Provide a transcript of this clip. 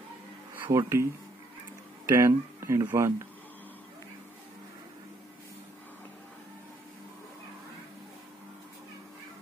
40, 10 and 1.